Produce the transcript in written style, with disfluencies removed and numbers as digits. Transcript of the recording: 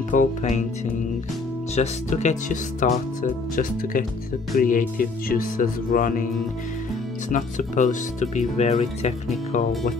Simple painting, just to get you started, just to get the creative juices running. It's not supposed to be very technical. What